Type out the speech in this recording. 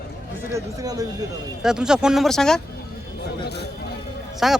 तर तुमचा phone number सांगा, सांगा.